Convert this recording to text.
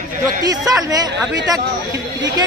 जो 30 साल में अभी तक क्रिकेट।